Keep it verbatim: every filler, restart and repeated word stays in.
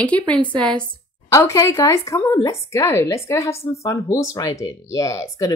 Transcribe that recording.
Thank you, princess. Okay, guys, come on, let's go. Let's go have some fun horse riding. Yeah, it's gonna